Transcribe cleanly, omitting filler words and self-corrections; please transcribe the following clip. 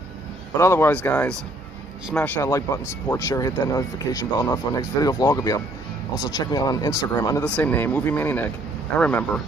But otherwise, guys, smash that like button, support, share, hit that notification bell, and for next video vlog will be up. Also, check me out on Instagram under the same name, Movie Mania Nick. And remember,